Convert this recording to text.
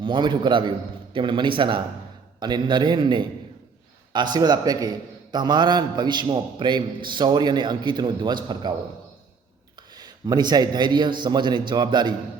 મોં મીઠું કરાવ્યું. તેમણે મનીષાના અને નરેનને આશીર્વાદ આપ્યા કે તમારા ભવિષ્યમાં પ્રેમ, શૌર્ય અને અંકિતનો ધ્વજ ફરકાવો. મનીષાએ ધૈર્ય, સમજ અને જવાબદારી.